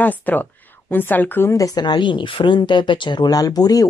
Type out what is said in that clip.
Astră. Un salcâm desena linii frânte pe cerul alburiu.